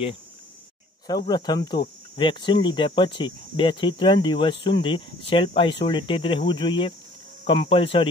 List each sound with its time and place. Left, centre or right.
1.0 s speech: centre